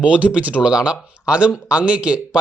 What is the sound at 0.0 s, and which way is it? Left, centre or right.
Speech, right.